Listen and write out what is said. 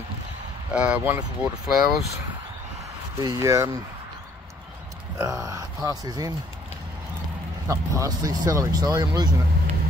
Wonderful water flowers. The parsley's in. Not parsley, celery, sorry, I'm losing it.